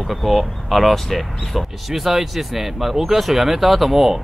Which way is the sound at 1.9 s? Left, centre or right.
Centre.